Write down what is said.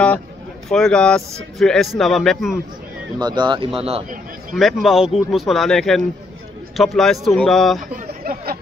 Vollgas für Essen, aber Meppen. Immer da, immer nah. Meppen war auch gut, muss man anerkennen. Top-Leistung da.